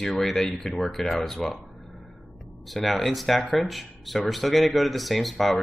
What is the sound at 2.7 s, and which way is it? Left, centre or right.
Speech, centre.